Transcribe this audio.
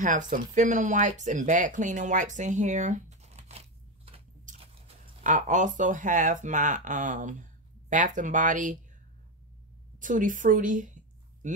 I have some feminine wipes and bag cleaning wipes in here. I also have my Bath and Body Tutti Frutti.